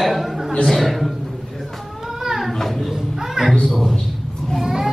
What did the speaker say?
Yes sir, thank you so much.